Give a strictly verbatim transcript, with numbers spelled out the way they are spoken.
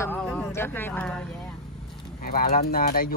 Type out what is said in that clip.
Cho hai bà. Hai bà lên đây.